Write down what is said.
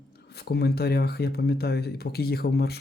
В коментарях, я пам'ятаю, поки їхав маршрут.